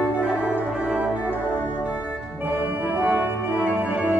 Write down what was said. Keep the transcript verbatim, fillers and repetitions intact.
(no speech)